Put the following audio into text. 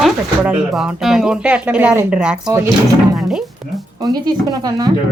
పెట్టుకోవడానికి బాగుంటుంది. ఉంటే అట్లా. ఇలా రెండు ర్యాక్స్ పెట్టేసుకున్నానండి. వంగి తీసుకున్నా కన్నా.